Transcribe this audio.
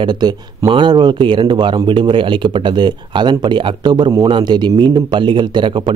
அடுத்து மாணவர்களுக்கு 2 வாரம் விடுமுறை அளிக்கப்பட்டது. அதன்படி அக்டோபர் 3ஆம் தேதி மீண்டும் பள்ளிகள் திறக்கப்படும்.